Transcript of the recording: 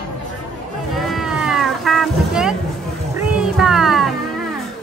Now time to get free bun.